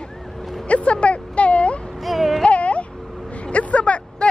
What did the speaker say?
It's a birthday. It's a birthday.